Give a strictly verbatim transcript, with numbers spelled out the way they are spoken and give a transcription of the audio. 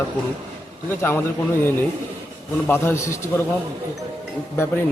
করুক, ঠিক আছে, আমাদের কোনো ইয়ে নেই, কোনো বাধা সৃষ্টি করার কোনো ব্যাপারই।